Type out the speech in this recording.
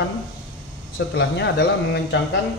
Setelahnya adalah mengencangkan.